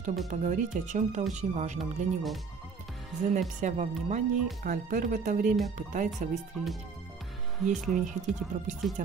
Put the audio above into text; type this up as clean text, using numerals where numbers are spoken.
Чтобы поговорить о чем-то очень важном для него. Зейнеп вся во внимании, а Альпер в это время пытается выстрелить. Если вы не хотите пропустить.